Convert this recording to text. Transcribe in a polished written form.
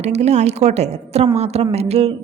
ആരെങ്കിലും ആയിക്കോട്ടെ, എത്രമാത്രം മെന്റൽ.